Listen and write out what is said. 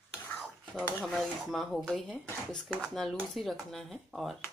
तो अब हमारी उपमा हो गई है, इसको इतना लूज ही रखना है और।